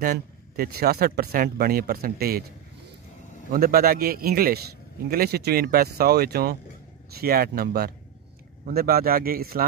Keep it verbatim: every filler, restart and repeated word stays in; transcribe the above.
ते छियासठ परसेंट बनी है परसेंटेज। उनके बाद आ गई इंग्लिश, इंग्लिश चों इन पे सौ चों छियाठ नंबर। उनके बाद आ गई इस्लाम।